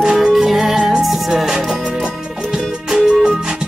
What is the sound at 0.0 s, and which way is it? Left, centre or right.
Music, centre.